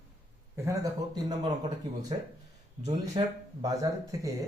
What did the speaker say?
এখানে দেখো 3 নম্বর অঙ্কটা কি বলছে, জলিল সাহেব বাজার থেকে।